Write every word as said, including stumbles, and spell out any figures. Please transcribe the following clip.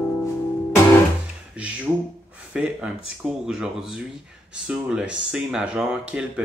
Je vous fais un petit cours aujourd'hui sur le C majeur, quel